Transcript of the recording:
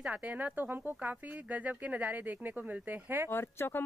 जाते हैं ना तो हमको काफी गजब के नज़ारे देखने को मिलते हैं। और चौखम्बा।